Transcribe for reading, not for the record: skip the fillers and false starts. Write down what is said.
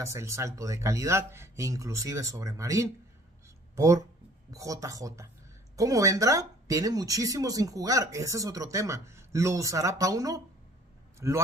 Hace el salto de calidad, inclusive sobre Marín, por JJ. ¿Cómo vendrá? Tiene muchísimo sin jugar, ese es otro tema. ¿Lo usará Pauno? Lo